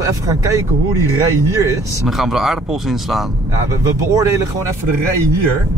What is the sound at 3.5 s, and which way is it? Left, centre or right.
Speech, right.